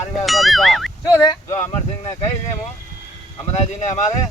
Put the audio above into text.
મારી વાત રૂપા. શું છે? જો અમરસિંહ ને કહીશ ને હું અમરાજીને અમારે.